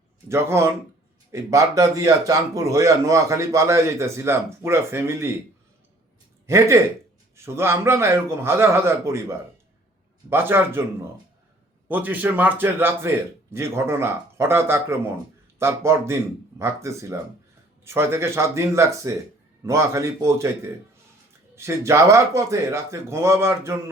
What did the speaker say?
যখন এই বাড্ডা দিয়া চাঁদপুর হইয়া নোয়াখালী পালায় যাইতেছিলাম পুরা ফ্যামিলি হেঁটে, শুধু আমরা না, এরকম হাজার হাজার পরিবার বাঁচার জন্য। 25শে মার্চের রাত্রের যে ঘটনা, হঠাৎ আক্রমণ, তারপর দিন ভাগতেছিলাম, 6 থেকে 7 দিন লাগছে নোয়াখালী পৌঁছাইতে। সে যাওয়ার পথে রাত্রে ঘুমাবার জন্য।